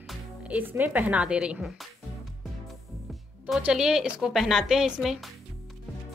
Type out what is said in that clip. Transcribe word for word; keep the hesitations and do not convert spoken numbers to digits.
इसमें पहना दे रही हूँ। तो चलिए इसको पहनाते हैं इसमें।